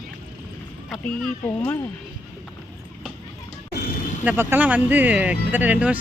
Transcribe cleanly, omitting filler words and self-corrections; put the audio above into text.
அப்படி போவோமா? இந்த பக்கம்லாம் வந்து கிட்டத்தட்ட 2 வருஷம்.